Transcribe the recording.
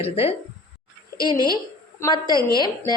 ഇനി മത്തങ്ങയും.